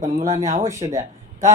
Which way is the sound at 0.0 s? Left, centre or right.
Right.